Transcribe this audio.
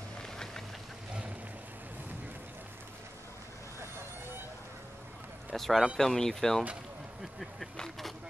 That's right, I'm filming you film.